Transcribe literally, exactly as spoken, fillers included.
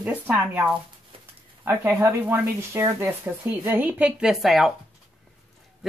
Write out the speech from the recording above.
This time, y'all. Okay, hubby wanted me to share this because he, he picked this out.